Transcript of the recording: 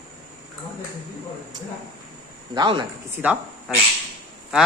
দাও না, কিছু দাও। হ্যাঁ।